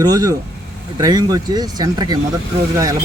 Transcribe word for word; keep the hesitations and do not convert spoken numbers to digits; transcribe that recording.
ఈరోజు డ్రైవింగ్ వచ్చి సెంటర్కి మొదటి రోజుగా.